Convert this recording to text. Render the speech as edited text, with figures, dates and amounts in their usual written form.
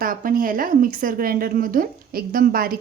आपण ह्याला मिक्सर ग्राइंडरमधून एकदम बारीक.